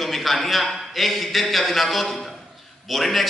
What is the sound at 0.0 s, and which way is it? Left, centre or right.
A man's voice, centre.